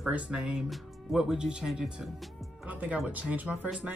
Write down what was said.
First name, what would you change it to? I don't think I would change my first name.